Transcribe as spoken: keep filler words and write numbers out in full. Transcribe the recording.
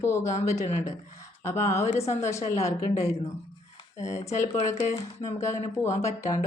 പോകാൻ പറ്റുന്നുണ്ട്. അപ്പോൾ ആ ഒരു സന്തോഷം എല്ലാവർക്കും ഉണ്ടായിരുന്നു. ചിലപ്പോഴൊക്കെ നമുക്കങ്ങനെ പോകാൻ പറ്റാണ്ട്.